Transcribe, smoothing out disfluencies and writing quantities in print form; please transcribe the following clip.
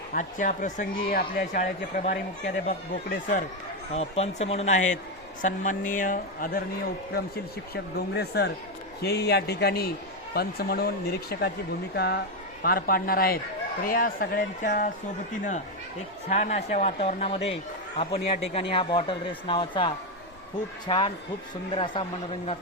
आजच्या प्रसंगी आपल्या शाळेचे प्रभारी मुख्याध्यापक बोकडे सर पंच म्हणून आहेत. सन्माननीय आदरणीय उपक्रमशील शिक्षक डोंगरे सर हेही या ठिकाणी पंच म्हणून निरीक्षकाची भूमिका पार पाडणार आहेत. तर या सगळ्यांच्या सोबतीनं एक छान अशा वातावरणामध्ये आपण या ठिकाणी हा बॉटल रेस नावाचा खूप छान, खूप सुंदर असा मनोरंजनात्मक.